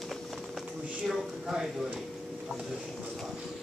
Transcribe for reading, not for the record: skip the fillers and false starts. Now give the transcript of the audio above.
Ushiro Kakae Dori position was on.